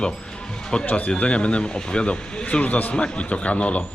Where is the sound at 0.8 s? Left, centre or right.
Left.